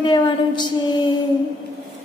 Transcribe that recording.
દેવાનું છે.